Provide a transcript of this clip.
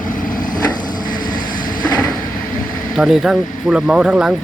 ตอนนี้ทั้งผู้รับเหมาทั้งหลัง